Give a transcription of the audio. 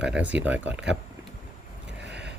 ไปทั้งสี่หน่อยก่อนครับ